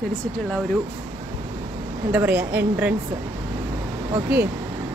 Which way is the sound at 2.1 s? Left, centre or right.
Centre.